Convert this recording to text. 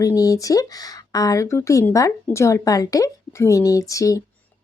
নিয়েছি আর 2-3 বার জল পাল্টে ধুয়ে নিয়েছি।